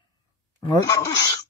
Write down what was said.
Ouais. Ma bouche.